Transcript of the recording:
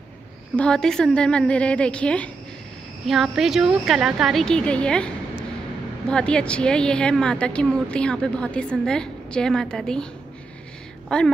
बहुत ही सुंदर मंदिर है। देखिए यहाँ पे जो कलाकारी की गई है बहुत ही अच्छी है। ये है माता की मूर्ति यहाँ पे, बहुत ही सुंदर। जय माता दी। और।